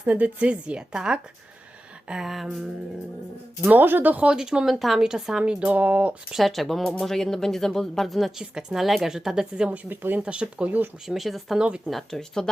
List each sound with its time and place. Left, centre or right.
0.0 s a woman's voice: right; by 2.5 s centre
3.7 s speech: right
4.3 s a woman's voice: centre
4.7 s speech: centre
5.0 s a woman's voice: centre
6.3 s a woman's voice: centre
9.6 s a woman's voice: right
11.0 s speech: centre